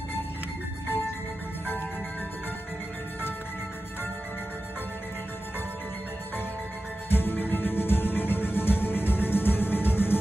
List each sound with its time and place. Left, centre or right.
7.1 s music: left